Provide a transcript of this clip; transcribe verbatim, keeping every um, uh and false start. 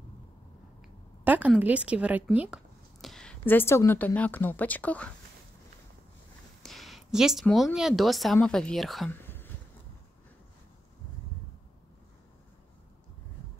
Так, английский воротник застегнуто на кнопочках. Есть молния до самого верха.